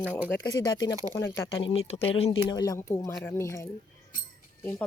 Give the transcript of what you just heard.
Ng ugat. Kasi dati na po ako nagtatanim nito pero hindi na lang po maramihan. Yung